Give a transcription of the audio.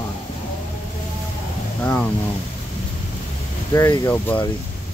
I don't know. There you go, buddy.